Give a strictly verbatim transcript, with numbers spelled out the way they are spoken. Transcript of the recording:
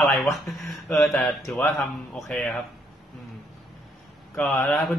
อะไรวะ เออ แต่ถือว่าทำโอเคครับ อืม ก็ถ้า